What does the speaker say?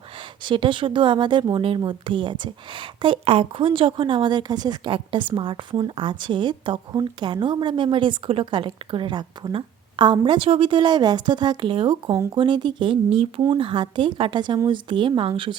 সেটা শুধু আমাদের মনের মধ্যেই আছে। তাই এখন যখন আমাদের কাছে একটা স্মার্টফোন আছে, তখন কেন আমরা মেমোরিজগুলো কালেক্ট করে রাখবো না? আমরা ছবি তোলায় ব্যস্ত থাকলেও কঙ্কন এদিকে নিপুণ হাতে কাঁটা চামচ দিয়ে মাংস।